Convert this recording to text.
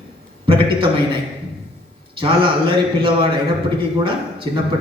ప్రకటితమైనాయి. చాలా అల్లరి పిల్లవాడు అయినప్పటికీ కూడా చిన్నప్పటి.